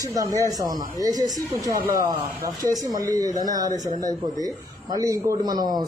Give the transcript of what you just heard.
దాంట్లో వేసేస్తా ఉన్నా. వేసేసి కొంచెం అట్లా రఫ్ చేసి మళ్ళీ దాన్ని ఆరేసారంటే అయిపోద్ది. మళ్ళీ ఇంకోటి మనం.